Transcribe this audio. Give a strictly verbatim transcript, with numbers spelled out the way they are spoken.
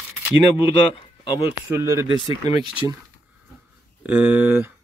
Yine burada amortisörleri desteklemek için ee,